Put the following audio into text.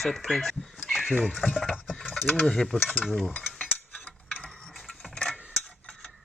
Odkręcić. Ty, wiem, że się potrzymało.